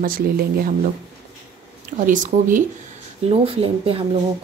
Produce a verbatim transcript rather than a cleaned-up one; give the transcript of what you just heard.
ले लेंगे हम लोग और इसको भी लो फ्लेम पे हम लोगों को।